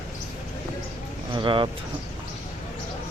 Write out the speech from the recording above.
রাত।